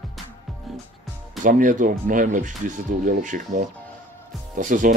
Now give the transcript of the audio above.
Za mě je to mnohem lepší, když se to udělalo všechno. Ta sezóna.